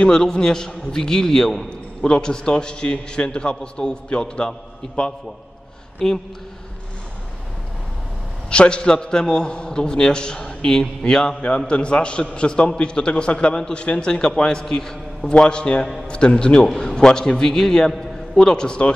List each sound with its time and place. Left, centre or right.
0.0 s a man's voice: centre
8.5 s a man's voice: centre